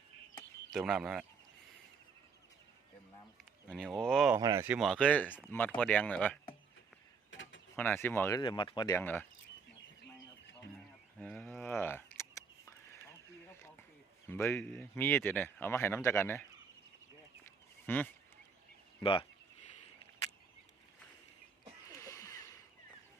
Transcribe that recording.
เติมน้ำแล้วนะ เติมน้ำ อันนี้โอ้หัวหน้าสีหมอคือมัดหัวแดงเลยวะ หัวหน้าสีหมอคือจะมัดหัวแดงเลยวะ ไม่ครับของไม่ครับ เออ ของฟรีครับของฟรี เบ้ยมีเจ็ดเนี่ยเอามาให้น้ำจากกันเนี่ย หืม บ่